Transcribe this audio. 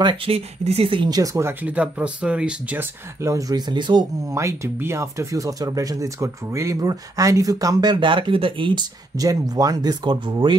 But actually this is the initial score. Actually the processor is just launched recently, so might be after few software updates it's got really improved. And if you compare directly with the 8 Gen 1, this got really